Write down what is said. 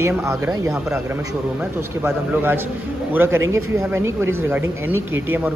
KTM Agra, यहाँ पर आगरा में शोरूम है। तो उसके बाद हम लोग आज पूरा करेंगे। If you have any queries regarding any KTM और।